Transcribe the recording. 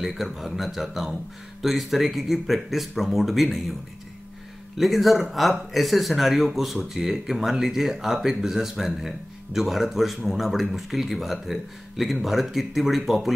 लेकर भागना चाहता हूं, तो इस तरीके की प्रैक्टिस प्रमोट भी नहीं होनी चाहिए। लेकिन सर आप ऐसे सिनारियो को सोचिए कि मान लीजिए आप एक बिजनेसमैन हैं, जो भारतवर्ष में होना बड़ी मुश्किल की बात है, लेकिन भारत की इतनी बड़ी पॉपुलेशन।